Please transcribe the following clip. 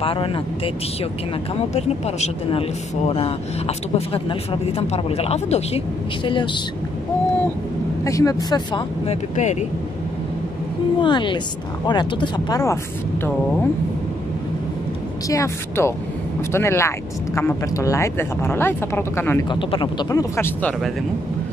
Πάρω ένα τέτοιο και ένα κάμα να πάρω σαν την άλλη φορά. Αυτό που έφαγα την άλλη φορά επειδή ήταν πάρα πολύ καλό. Α, δεν το έχει. Έχει τελειώσει. Ω, έχει με φέφα, με πιπέρι. Μάλιστα. Ωραία, τότε θα πάρω αυτό και αυτό. Αυτό είναι light. Το κάμα το light, δεν θα πάρω light, θα πάρω το κανονικό. Το παίρνω που το παίρνω, το ευχαριστώ, ρε παιδί μου.